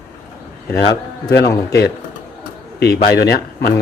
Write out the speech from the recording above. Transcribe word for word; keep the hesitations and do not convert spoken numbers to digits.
เห็นไหมครับ เพื่อนลองสังเกต ปีกใบตัวเนี้ยมัน